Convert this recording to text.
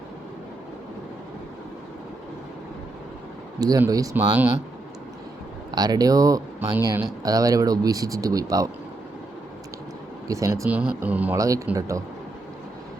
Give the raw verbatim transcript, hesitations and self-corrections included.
ഇത് കണ്ടോ ഈ മാങ്ങ, ആരുടെയോ മാങ്ങയാണ്. അതവരിവിടെ ഉപേക്ഷിച്ചിട്ട് പോയി, പാവം. ഈ സ്ഥലത്തുനിന്ന് മുളകൊക്കെ ഉണ്ട് കേട്ടോ.